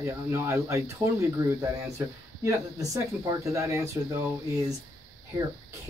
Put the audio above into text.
Yeah, no, I totally agree with that answer. You know, the second part to that answer, though, is hair.